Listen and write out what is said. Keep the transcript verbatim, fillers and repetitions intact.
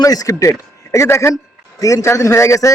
Scripted. এই যে দেখেন, তিন চার দিন হয়ে গেছে।